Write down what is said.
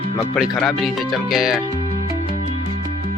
મગફળી ખરાબ રહી છે, ચમ કે.